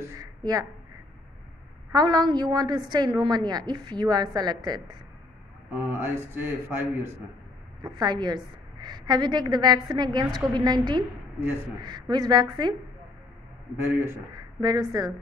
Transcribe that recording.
Yeah. How long you want to stay in Romania if you are selected? I stay 5 years, ma'am. 5 years. Have you taken the vaccine against COVID-19? Yes, ma'am. Which vaccine? Varicella. Varicella.